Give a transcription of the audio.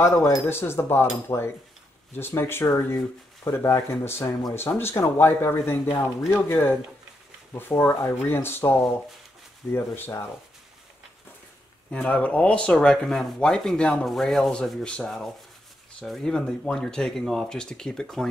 By the way, this is the bottom plate. Just make sure you put it back in the same way. So I'm just going to wipe everything down real good before I reinstall the other saddle. And I would also recommend wiping down the rails of your saddle. So even the one you're taking off, just to keep it clean.